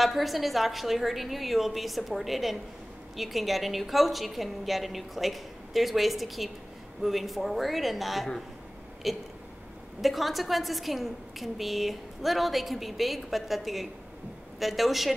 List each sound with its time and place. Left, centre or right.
0.0 s a woman's voice: centre